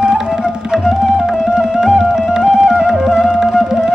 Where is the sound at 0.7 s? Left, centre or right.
Centre.